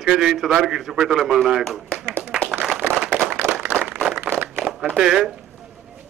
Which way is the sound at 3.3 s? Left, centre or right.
Right.